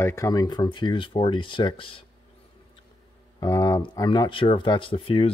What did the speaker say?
Coming from fuse 46. I'm not sure if that's the fuse.